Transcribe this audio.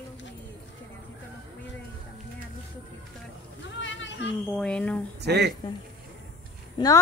Y que Diosito los cuide y también a los suscriptores. Bueno. Sí. Ahí está. No.